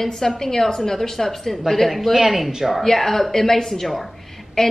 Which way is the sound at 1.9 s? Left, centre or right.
Centre.